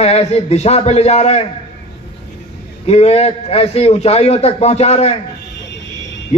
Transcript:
ऐसी दिशा पर ले जा रहे हैं कि एक ऐसी ऊंचाइयों तक पहुंचा रहे हैं।